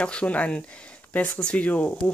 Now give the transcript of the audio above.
Auch schon ein besseres Video.